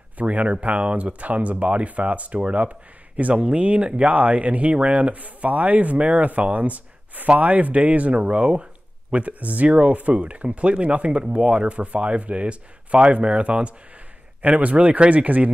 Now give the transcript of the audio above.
300 pounds with tons of body fat stored up. He's a lean guy, and he ran 5 marathons 5 days in a row with zero food, completely nothing but water for 5 days, 5 marathons. And it was really crazy because he'd